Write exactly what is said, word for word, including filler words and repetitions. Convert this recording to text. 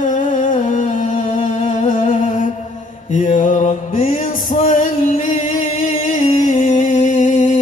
Ya Rabbi salli.